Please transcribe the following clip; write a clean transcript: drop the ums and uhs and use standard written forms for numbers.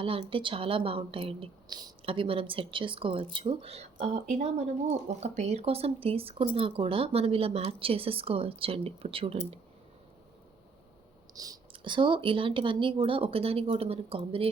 అంటే చాలా బాగుంటాయండి. అవి మనం సెట్ చేసుకోవచ్చు. ఇలా మనము ఒక పెయిర్ కోసం తీసుకున్నా కూడా మనం ఇలా మ్యాచ్ చేసేసుకోవచ్చండి. ఇప్పుడు చూడండి. సో ఇలాంటివన్నీ కూడా ఒకదానికొకటి మనం కాంబినేషన్.